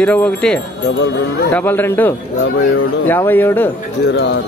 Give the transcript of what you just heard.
01 22 22 57 57 06.